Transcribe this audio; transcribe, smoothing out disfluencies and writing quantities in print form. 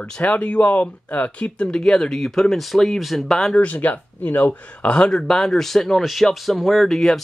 How do you all keep them together? Do you put them in sleeves and binders and got, you know, 100 binders sitting on a shelf somewhere? Do you have